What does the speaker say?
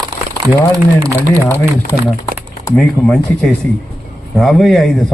ఇవాళ నేను మళ్ళీ హామీ ఇస్తున్నా, మీకు మంచి చేసి రాబోయే 5